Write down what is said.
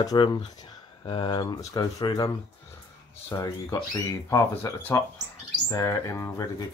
Bedroom, let's go through them. So you've got the parvas at the top, they're in really good